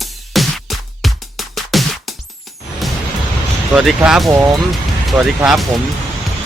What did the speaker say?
สวัสดีครับผม สวัสดีครับผม